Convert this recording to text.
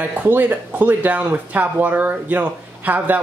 I cool it down with tap water, you know, have that